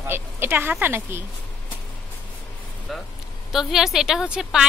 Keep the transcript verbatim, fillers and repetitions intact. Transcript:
এটা হাতা নাকি? তো ভিউয়ার্স, এটা হচ্ছে।